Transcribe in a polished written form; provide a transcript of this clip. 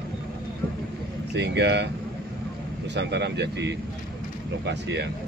Sehingga Nusantara menjadi lokasi yang